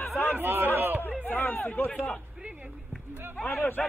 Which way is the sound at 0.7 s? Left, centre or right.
Right.